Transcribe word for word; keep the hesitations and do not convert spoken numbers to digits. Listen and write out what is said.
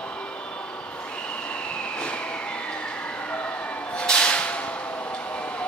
(no speech)